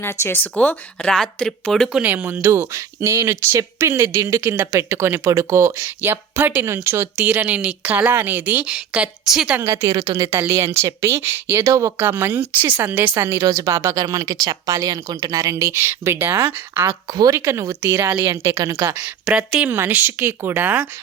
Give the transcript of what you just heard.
చేసుకో. రాత్రి పడుకునే ముందు నేను చెప్పింది దిండు కింద పెట్టుకొని పడుకో. ఎప్పటి నుంచో తీరని నీ కల అనేది ఖచ్చితంగా తీరుతుంది తల్లి అని చెప్పి ఏదో ఒక మంచి సందేశాన్ని ఈరోజు బాబాగారు మనకి చెప్పాలి అనుకుంటున్నారండి. బిడ్డ, ఆ కోరిక నువ్వు తీరాలి అంటే కనుక ప్రతి మనిషికి కూడా